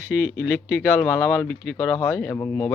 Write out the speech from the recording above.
Electrical মালামাল বিক্রি করা হয় এবং মোবাইল।